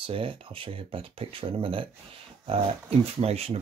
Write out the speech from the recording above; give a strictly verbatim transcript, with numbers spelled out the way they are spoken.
See it? I'll show you a better picture in a minute. Uh, information.